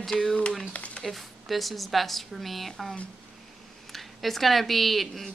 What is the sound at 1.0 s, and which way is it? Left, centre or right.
Speech, centre.